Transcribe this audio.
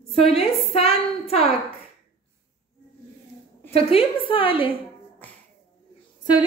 Söyle sen tak. Takayım mı Salih? Söyle.